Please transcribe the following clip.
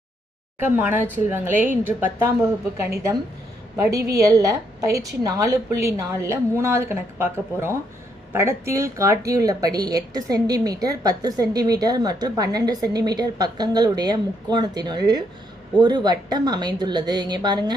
வணக்கம் மாணவ செல்வங்களே, இன்று 10ஆம் வகுப்பு கணிதம் வடிவியல்ல பயிற்சி 4.4 மூணாவது கணக்கு பார்க்க போகிறோம். படத்தில் காட்டியுள்ளபடி 8 சென்டிமீட்டர், 10 சென்டிமீட்டர் மற்றும் 12 சென்டிமீட்டர் பக்கங்களுடைய முக்கோணத்தினுள் ஒரு வட்டம் அமைந்துள்ளது. இங்கே பாருங்க.